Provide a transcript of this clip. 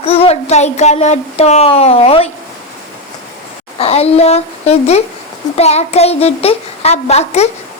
കൊടുത്തയക്കാനട്ടോ. അല്ല, ഇത് പാക്ക് ചെയ്തിട്ട് അബ്ബാക്ക്.